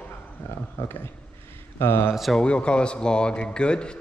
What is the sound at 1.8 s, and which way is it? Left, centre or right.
Speech, left.